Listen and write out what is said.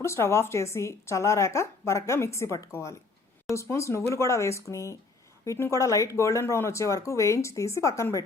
ఇప్పుడు stove off చేసి చల్లారాక బరకగా మిక్సీ పట్టుకోవాలి. 2 స్పూన్స్ నువ్వులు కూడా వేసుకుని వీటిని కూడా light golden brown వచ్చే వరకు వేయించి తీసి పక్కన పెట్టుకోవాలి.